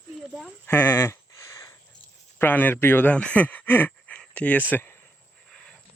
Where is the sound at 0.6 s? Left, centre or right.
Left.